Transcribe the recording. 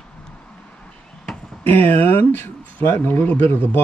And flatten a little bit of the bottom.